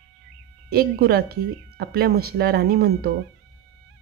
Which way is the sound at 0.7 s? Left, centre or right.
Right.